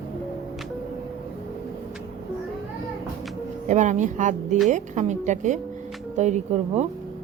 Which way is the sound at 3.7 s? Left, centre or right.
Right.